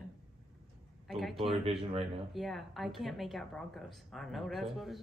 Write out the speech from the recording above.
Blurry vision right now? Yeah, I can't make out Broncos. I know that's what it's.